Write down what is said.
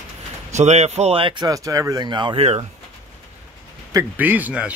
So they have full access to everything now here. Big bee's nest.